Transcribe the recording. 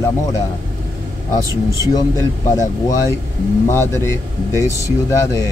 La Mora, Asunción del Paraguay, madre de ciudades.